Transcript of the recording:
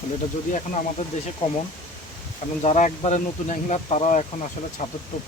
এটা যদি এখন আমাদের দেশে কমন, কারণ যারা একবারে নতুন অ্যাংলার তারাও এখন আসলে ছাতুর টোপ।